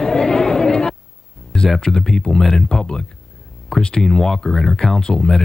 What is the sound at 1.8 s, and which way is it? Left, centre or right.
Speech, centre.